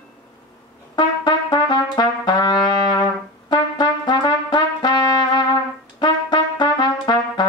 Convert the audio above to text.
(no speech)